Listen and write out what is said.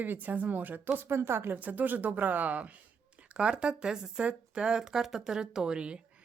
Дивіться, зможе. Туз пентаклів — це дуже добра карта, це карта території.